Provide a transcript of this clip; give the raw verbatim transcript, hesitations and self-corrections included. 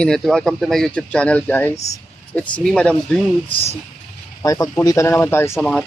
Minute. Welcome to my YouTube channel, guys. It's me, Madam Dudes. Ay, pagkulitan na naman tayo sa mga